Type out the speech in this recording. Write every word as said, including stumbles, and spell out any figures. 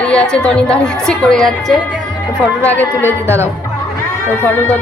দাঁড়িয়ে আছে, তনি দাঁড়িয়ে আছে, করে যাচ্ছে। তো ফটোটা আগে তুলে দিই, দাঁড়াও। তো ফটো।